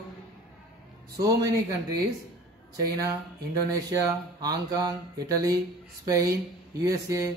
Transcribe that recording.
So many countries, China, Indonesia, Hong Kong, Italy, Spain, USA.